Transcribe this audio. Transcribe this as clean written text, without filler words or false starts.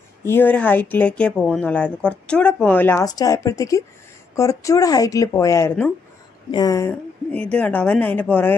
ഈ ഒരു ഹൈറ്റിലേക്കേ പോകുന്നുള്ളായിരുന്നു. കുറച്ചുകൂടെ ലാസ്റ്റ് ആയപ്പോഴത്തേക്ക് കുറച്ചുകൂടെ ഹൈറ്റിൽ പോയായിരുന്നു. ഇത് കണ്ടോ, അവൻ അതിന്റെ പുറകെ.